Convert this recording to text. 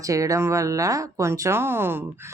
చేయడం వల్ల కొంచెం.